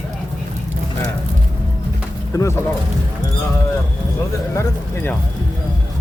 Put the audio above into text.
എല്ലാവരും കഴിഞ്ഞോ?